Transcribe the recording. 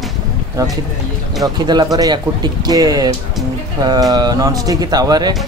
ରଖିଦେଲା ପରେ ୟାକୁ ଟିକେ ନନଷ୍ଟିକ୍ ତାୱାରେ।